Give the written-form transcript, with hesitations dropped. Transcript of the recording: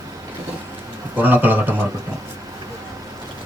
Corona காலகட்டமாக இருக்கட்டும்.